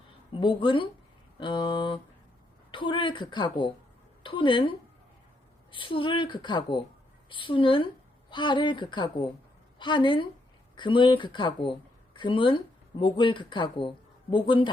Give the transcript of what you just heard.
목은 토를 극하고 토는 수를 극하고 수는 화를 극하고 화는 금을 극하고 금은 목을 극하고 목은